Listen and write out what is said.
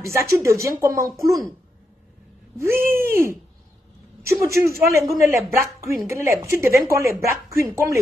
Bizarre, tu deviens comme un clown. Oui. On les black queens, tu deviens comme les black queens, comme les